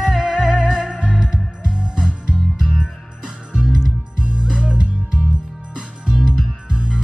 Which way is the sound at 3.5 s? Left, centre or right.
Right.